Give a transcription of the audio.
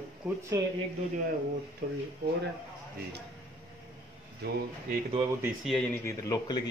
कुछ एक दो जो है वो थोड़ी और है। जी, जो एक दो है वो देसी है, यानी कि इधर लोकल की।